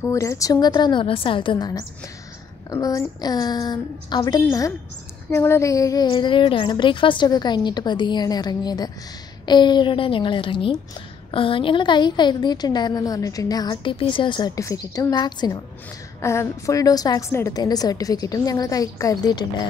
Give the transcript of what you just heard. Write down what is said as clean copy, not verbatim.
ചുങ്കത്തറ എന്ന് പറഞ്ഞ സ്ഥലത്തു നിന്നാണ്. അപ്പോൾ അവിടുന്ന് ഞങ്ങളൊരു 7, 7:30യോടെയാണ് ബ്രേക്ക്ഫാസ്റ്റൊക്കെ കഴിഞ്ഞിട്ട് പതിയെയാണ് ഇറങ്ങിയത്. 7:30യോടെ ഞങ്ങളിറങ്ങി. ഞങ്ങൾ കയ്യിൽ കരുതിയിട്ടുണ്ടായിരുന്നെന്ന് പറഞ്ഞിട്ടുണ്ടെങ്കിൽ RT-PCR സർട്ടിഫിക്കറ്റും വാക്സിനും, full dose vaccine എടുത്തതിന്റെ സർട്ടിഫിക്കറ്റും ഞങ്ങൾ കയ്യിൽ കരുതിയിട്ടുണ്ടായിരുന്നു.